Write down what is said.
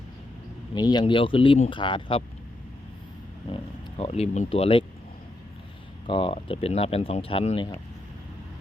มีอย่างเดียวคือริมขาดครับ เพราะริมมันตัวเล็ก ก็จะเป็นหน้าเป็นสองชั้นนี่ครับ